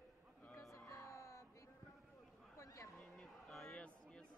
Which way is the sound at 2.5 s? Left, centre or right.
Left.